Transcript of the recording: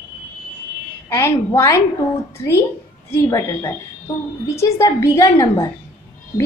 And 1, 2, 3, 3 butterfly. So which is the bigger number?